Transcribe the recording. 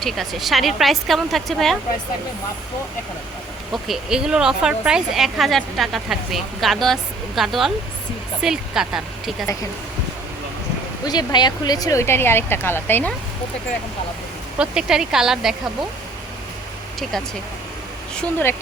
ঠিক আছে, শাড়ির প্রাইস কেমন থাকছে ভাইয়া? প্রাইস থাকবে মাত্র 1000 টাকা। ওকে, এগুলোর অফার প্রাইস 1000 টাকা থাকবে। গাদোয়াল সিল্ক কাতান। ঠিক আছে, দেখেন ওই যে ভাইয়া খুলেছিল ওইটারই আরেকটা কালার, তাই না? প্রত্যেকটার এখন কালার। প্রত্যেকটারই কালার দেখাবো। ঠিক আছে, সুন্দর একটা।